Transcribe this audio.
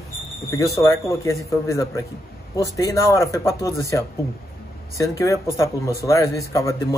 Eu peguei o celular e coloquei assim, foi ver por aqui. Postei na hora, foi pra todos assim, ó, pum. Sendo que eu ia postar pelo meu celular, às vezes ficava demorando.